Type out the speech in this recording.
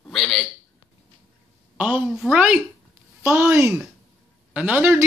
Ribbit. Alright, fine. Another